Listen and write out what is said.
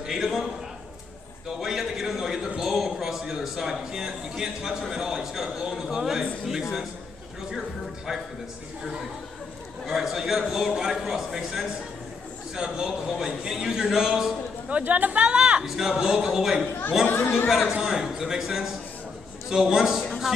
8 of them. The way you have to get them though, you have to blow them across the other side. You can't touch them at all. You just gotta blow them the whole way. Does that make sense? Girls, you're a perfect height for this. This is perfect. All right, so you gotta blow it right across. Make sense? You just gotta blow it the whole way. You can't use your nose. Go, Jonabella! You just gotta blow it the whole way. One Fruit Loop at a time. Does that make sense? So once she